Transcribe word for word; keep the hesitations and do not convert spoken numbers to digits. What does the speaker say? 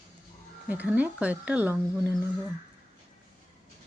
এখানে কয়েকটা লং বুনে নেব।